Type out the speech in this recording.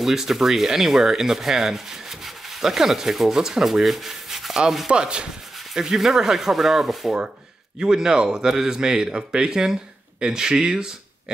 Loose debris anywhere in the pan. That kind of tickles, that's kind of weird. But if you've never had carbonara before, you would know that it is made of bacon and cheese.